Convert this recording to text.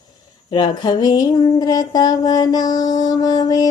ರಾಘವೇಂದ್ರ ತವ ನಾಮವೇ.